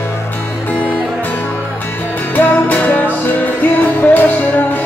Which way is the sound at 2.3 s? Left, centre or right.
Left.